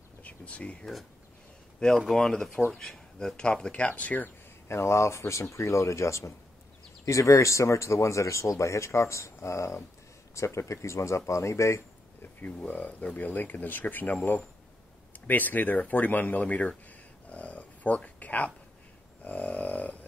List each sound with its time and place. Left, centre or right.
0.2 s speech: left
2.0 s speech: centre; by 4.3 s left
4.6 s speech: left
12.2 s speech: left
15.1 s speech: left
17.3 s dog: left
19.2 s a sound: left